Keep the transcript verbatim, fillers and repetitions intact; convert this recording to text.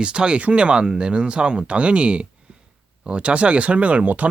비슷하게 흉내만 내는 사람은 당연히 어, 자세하게 설명을 못하는.